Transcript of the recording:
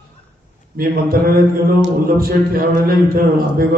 मी मंत्रालयात गेलो, वल्लभ शेठ यावेळेला इथं आंबेगाव.